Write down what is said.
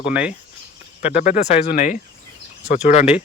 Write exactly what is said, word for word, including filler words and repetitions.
ఉన్నాయి, పెద్ద పెద్ద సైజు ఉన్నాయి. సో చూడండి.